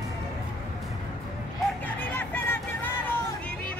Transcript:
Porque vivas se las llevaron.